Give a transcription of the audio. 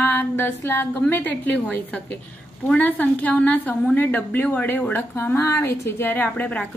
લાખ, 10 લાખ, ગમે તેટલી હોઈ શકે. પૂર્ણ સંખ્યાઓના સમૂહને ડબલ્યુ વડે ઓળખવામાં આવે છે. જ્યારે આપણે.